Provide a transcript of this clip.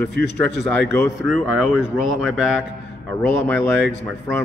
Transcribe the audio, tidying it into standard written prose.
A few stretches I go through, I always roll out my back, I roll out my legs, my front,